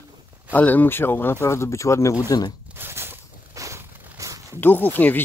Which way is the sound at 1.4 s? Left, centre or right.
Left.